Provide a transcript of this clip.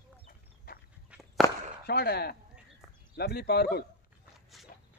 Shot है, lovely powerful.